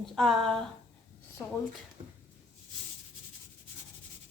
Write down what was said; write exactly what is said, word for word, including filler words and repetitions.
Uh, salt.